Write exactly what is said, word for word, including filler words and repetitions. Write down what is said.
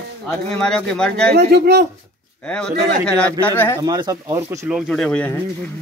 आदमी मारे कि मर जाए। चुप रहो। है, वो तो इलाज कर रहे हैं। हमारे साथ और कुछ लोग जुड़े हुए हैं।